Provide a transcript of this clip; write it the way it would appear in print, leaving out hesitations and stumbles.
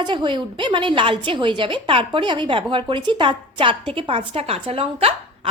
ভাজা হয়ে উঠবে, মানে লালচে হয়ে যাবে। তারপরে আমি ব্যবহার করেছি তার 4 থেকে 5টা কাঁচা লঙ্কা।